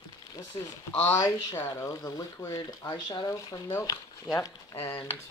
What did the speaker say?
This is eyeshadow, the liquid eyeshadow from Milk. Yep. And